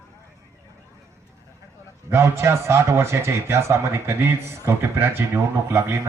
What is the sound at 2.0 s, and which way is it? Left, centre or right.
A man's voice, right.